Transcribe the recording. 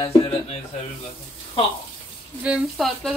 Seyretmeyi seviyorum zaten. Benim saatler.